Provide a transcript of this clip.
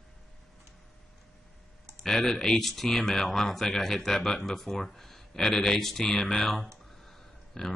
Edit HTML. I don't think I hit that button before. Edit HTML. And